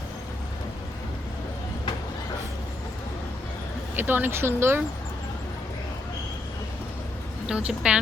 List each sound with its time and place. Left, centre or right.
3.9 s speech: right
7.4 s a woman's voice: centre